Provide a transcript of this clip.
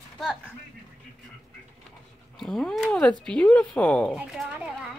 Look. Oh, that's beautiful. I got it last.